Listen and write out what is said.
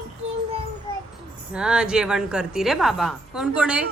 हा, जेवण करती रे बाबा. कोण कोण आहे?